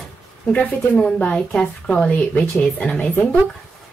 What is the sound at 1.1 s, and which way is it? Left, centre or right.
Speech, centre.